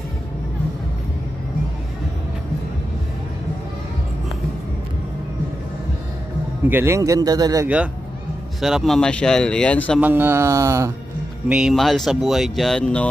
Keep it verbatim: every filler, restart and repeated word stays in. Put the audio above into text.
Galing, ganda talaga. Sarap mamasyal. Yan sa mga may mahal sa buhay dyan, no.